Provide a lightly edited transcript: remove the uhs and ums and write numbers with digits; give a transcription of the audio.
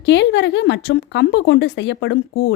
கேழ்வரகு மற்றும் கம்பு கொண்டு செய்யப்படும் கூழ்.